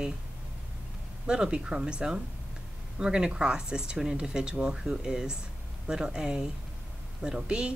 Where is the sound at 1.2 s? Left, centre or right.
Centre.